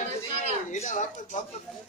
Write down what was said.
Ini.